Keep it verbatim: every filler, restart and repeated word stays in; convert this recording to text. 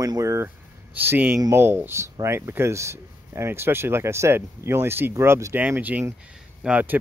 When we're seeing moles, right? Because, I mean, especially like I said, you only see grubs damaging uh, typically.